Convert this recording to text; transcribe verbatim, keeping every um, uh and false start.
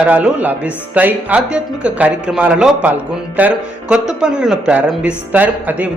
లాభిస్తాయి. ఆధ్యాత్మిక కార్యక్రమాలలో పాల్గొంటారు. కొత్త పనులను ప్రారంభిస్తారు. అదే.